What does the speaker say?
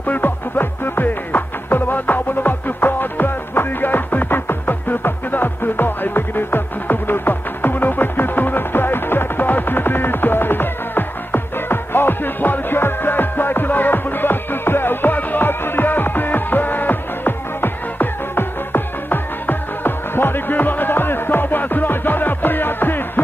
We rock the place to be. But about now, when the microphone trance for the guys to get back to back and out tonight. Making it dance and doing it back, doing a wicked, doing a cake, check out your DJ. Okay, party grand day, taking over for the master set. West side for the MC track. Party crew round about this time, where's the night out there for the MC?